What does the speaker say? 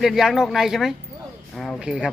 ลี่ยนยางนอกในใช่ไหม โอเคครับ